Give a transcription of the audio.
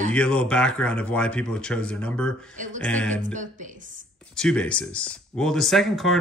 You get a little background of why people chose their number. It looks like it's both base. Two bases. Well, the second card